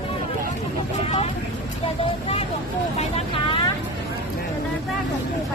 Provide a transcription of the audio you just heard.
อย่าเดินแทรกหลวงปู่ไปนะคะ อย่าเดินแทรกหลวงปู่ไป.